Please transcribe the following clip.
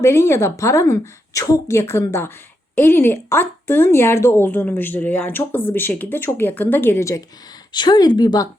Haberin ya da paranın çok yakında, elini attığın yerde olduğunu müjdeliyor. Yani çok hızlı bir şekilde çok yakında gelecek. Şöyle bir bak.